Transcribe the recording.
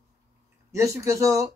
예수께서.